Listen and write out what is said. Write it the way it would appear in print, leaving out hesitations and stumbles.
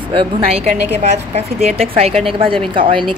भुनाई करने के बाद, काफ़ी देर तक फ्राई करने के बाद जब इनका ऑयल।